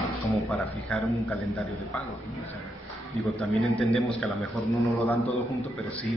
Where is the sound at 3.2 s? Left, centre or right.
Centre.